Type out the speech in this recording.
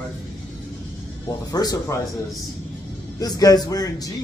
Well, the first surprise is this guy's wearing jeans.